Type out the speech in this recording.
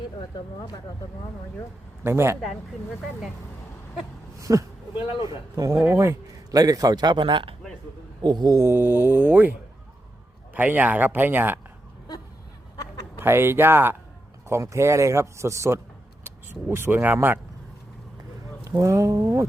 อสมบัตรอสมหมออยู่ ไหนแม่ ดันขึ้นมาสั้นเนี่ย เมื่อละหลุดอ่ะ โอ้ยไรเด็กเข่าเช้าพนะ โอ้โหไผ่หญ้าครับไผ่หญ้าไผ่หญ้าของแท้เลยครับ สดสดๆสวยงามมาก ว้าว